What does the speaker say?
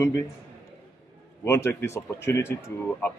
We want to take this opportunity to